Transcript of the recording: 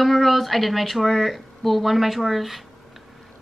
Gilmore Girls, I did my chore, well, one of my chores.